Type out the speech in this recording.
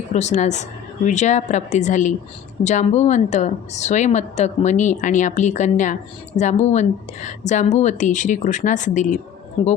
श्रीकृष्णास विजयप्राप्ती झाली. जांबुवंत स्यमंतक मणी आणि आपली कन्या जांबुवती श्रीकृष्णास दिली.